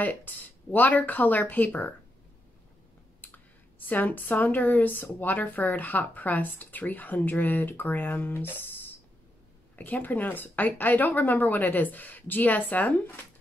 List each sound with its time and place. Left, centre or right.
0.0 s speech: left
3.2 s clicking: left
3.9 s speech: left